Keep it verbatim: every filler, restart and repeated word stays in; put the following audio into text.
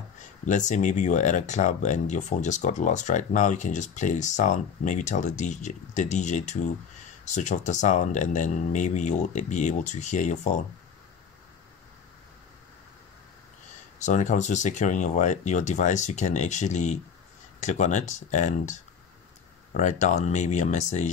Let's say maybe you are at a club and your phone just got lost right now. You can just play sound, maybe tell the D J, the D J to switch off the sound, and then maybe you'll be able to hear your phone. So when it comes to securing your, your device, you can actually click on it and write down maybe a message.